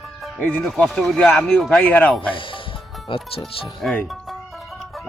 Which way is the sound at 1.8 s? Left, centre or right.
Left.